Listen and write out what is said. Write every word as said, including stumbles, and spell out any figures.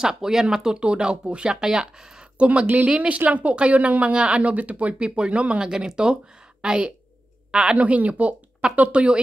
Po yan, matutunaw po siya. Kaya kung maglilinis lang po kayo ng mga ano, beautiful people, no, mga ganito, ay aanuhin nyo po, patutuyuin.